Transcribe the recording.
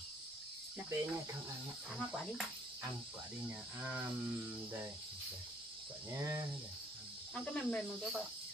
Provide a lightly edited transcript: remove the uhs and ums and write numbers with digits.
Bé nha, không ăn. Ăn hoa quả đi. Ăn quả đi nha, ăn đây. Quả nhá. Đây. Ăn cái mềm mềm một chỗ.